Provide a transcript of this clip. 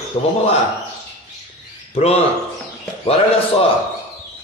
Então vamos lá. Pronto. Agora olha só.